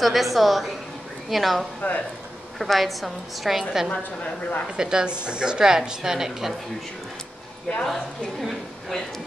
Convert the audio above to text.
So this will, you know, provide some strength, and if it does stretch, then it can. Yeah. When?